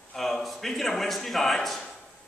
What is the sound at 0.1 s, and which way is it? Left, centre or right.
A man's voice, centre.